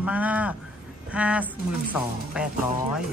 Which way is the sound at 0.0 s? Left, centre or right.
Centre.